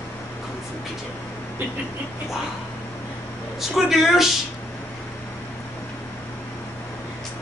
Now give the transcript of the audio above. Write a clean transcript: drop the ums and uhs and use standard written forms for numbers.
Kung Fu Kitten. Wow. Squidoosh!